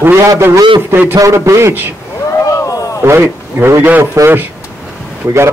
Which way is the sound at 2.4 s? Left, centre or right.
Left.